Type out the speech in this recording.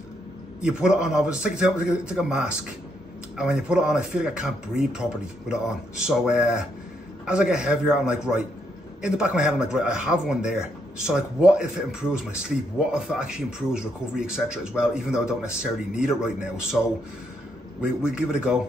You put it on, obviously, it's like a mask. And when you put it on, I feel like I can't breathe properly with it on. So as I get heavier, I'm like, right, in the back of my head, I'm like, right, I have one there. So like, what if it improves my sleep? What if it actually improves recovery, etc. as well, even though I don't necessarily need it right now. So we give it a go.